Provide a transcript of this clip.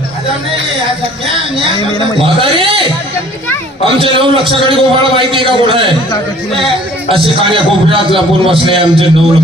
म्हातारी, आमचे 9 लक्षाकडे गोपाळ माहिती आहे का कुठं आहे? असे कान्या कोपऱ्यात लपून बसले आमचे 9.